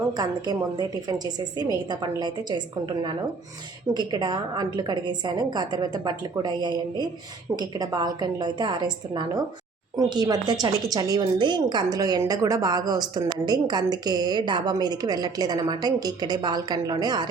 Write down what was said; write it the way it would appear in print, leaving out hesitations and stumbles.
ఇంకా అందుకే ముందే టిఫిన్ చేసేసి మిగతా పనులు అయితే చేసుకుంటున్నాను. ఇంక ఇక్కడ అంట్లు కడిగేసాను. ఇంకా ఆ తర్వాత బట్టలు కూడా అయ్యాయండి. ఇంక ఇక్కడ బాల్కనీలో అయితే ఆరేస్తున్నాను. ఇంక ఈ మధ్య చలికి చలి ఉంది, ఇంకా అందులో ఎండ కూడా బాగా వస్తుందండి. ఇంకా అందుకే డాబా మీదకి వెళ్ళట్లేదు అనమాట. ఇంక ఇక్కడే బాల్కనీలోనే.